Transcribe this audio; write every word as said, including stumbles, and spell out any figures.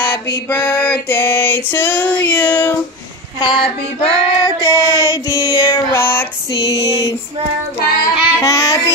Happy birthday to you. Happy birthday, dear Roxy. Happy.